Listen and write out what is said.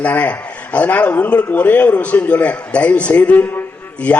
தானே. அதனால உங்களுக்கு ஒரே ஒரு விஷயம் சொல்றேன், தயவு செய்து.